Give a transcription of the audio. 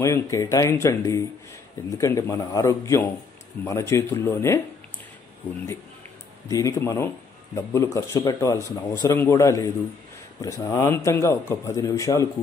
సమయం కేటాయించండి. ఎందుకంటే మన ఆరోగ్యం మన చేతుల్లోనే ఉంది. దీనికి మనం డబ్బులు ఖర్చు పెట్టవలసిన అవసరం కూడా లేదు. ప్రశాంతంగా ఒక 10 నిమిషాలు.